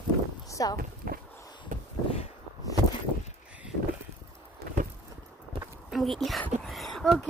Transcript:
So, okay.